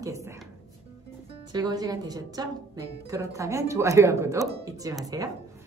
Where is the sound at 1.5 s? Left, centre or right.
Centre.